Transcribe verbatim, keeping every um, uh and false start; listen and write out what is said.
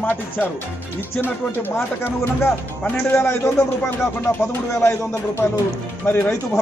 మాట ఇచ్చారు. ఇచ్చినటువంటి మాటకు అనుగుణంగా పన్నెండు వేల ఐదు వందల రూపాయలు కాకుండా పదమూడు వేల ఐదు వందల రూపాయలు మరి రైతు.